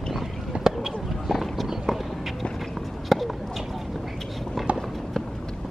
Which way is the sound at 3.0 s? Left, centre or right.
Centre.